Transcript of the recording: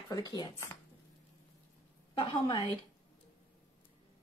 For the kids. But homemade.